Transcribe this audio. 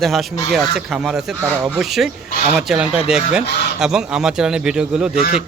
হাঁস মুরগি আছে, খামার আছে, তারা অবশ্যই আমার চ্যানেলটা দেখবেন এবং আমার চ্যানেলের ভিডিওগুলো দেখে।